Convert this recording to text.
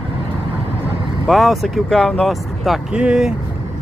Balsa que o carro nosso tá aqui.